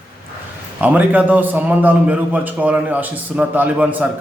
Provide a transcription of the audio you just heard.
అమెరికాతో సంబంధాలు మెరుగుపరుచుకోవాలని ఆశిస్తున్న తాలిబాన్ సర్కార్.